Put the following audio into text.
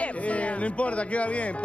No importa, queda bien.